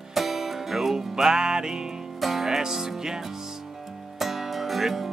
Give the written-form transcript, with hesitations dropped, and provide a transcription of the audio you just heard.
Nobody has to guess.